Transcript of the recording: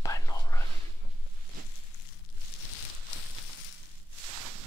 By Nolan.